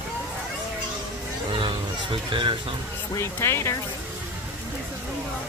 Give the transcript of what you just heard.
Sweet tater or something? Sweet taters.